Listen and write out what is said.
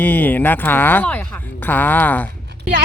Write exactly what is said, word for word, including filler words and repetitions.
นี่นะคะ อร่อยค่ะ ค่ะ